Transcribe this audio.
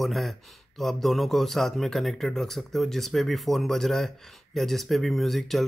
है तो आप दोनों को साथ में कनेक्टेड रख सकते हो। जिस पे भी फ़ोन बज रहा है या जिस पे भी म्यूज़िक चल।